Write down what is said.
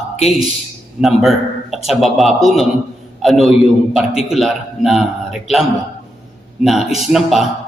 Case number. At sa baba po nun, ano yung particular na reklamo na isinampa.